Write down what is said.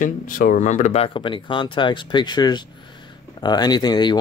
So remember to back up any contacts, pictures, anything that you